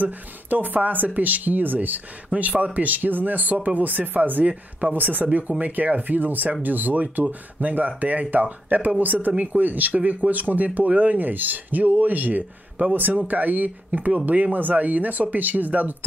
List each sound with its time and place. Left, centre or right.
0.0 s speech: right
2.2 s speech: right